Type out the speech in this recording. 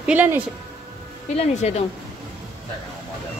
Pila ni siya? Pila ni siya dong?